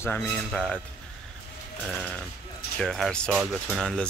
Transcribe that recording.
زمین، بعد که هر سال بتونن.